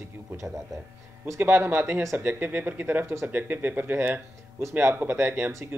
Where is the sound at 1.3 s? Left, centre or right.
Right.